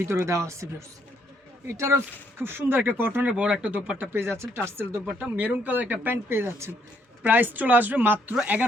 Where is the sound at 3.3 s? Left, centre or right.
Centre.